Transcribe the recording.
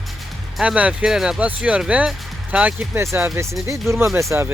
Hemen frene basıyor ve takip mesafesini değil, durma mesafesini.